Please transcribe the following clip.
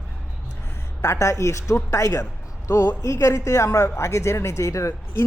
Tata EX2 tiger. তো এই গাড়িতে আমরা আগে জেনে নিই যে এটার।